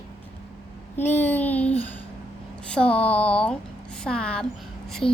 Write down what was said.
1 2 3 4